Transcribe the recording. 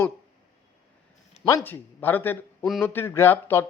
মানছি ভারতের উন্নতির গ্রাফ।